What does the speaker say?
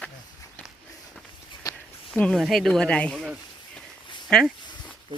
ลุงหนวดให้ดูอะไร ฮะ